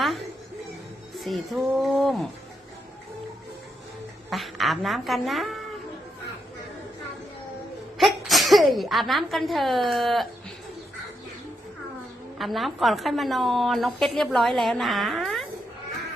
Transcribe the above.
4 ทุ่ม ไปอาบน้ำกันนะ เฮ้ยอาบน้ำกันเถอะ อาบน้ำก่อนค่อยมานอน น้องเพชรเรียบร้อยแล้วนะ